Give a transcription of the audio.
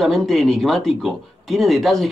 Enigmático, tiene detalles.